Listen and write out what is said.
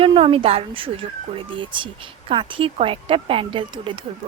জন্য আমি দারুণ সুযোগ করে দিয়েছি। কাঁথির কয়েকটা প্যান্ডেল তুলে ধরবো।